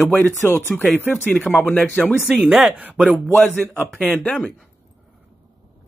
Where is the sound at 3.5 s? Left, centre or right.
Left.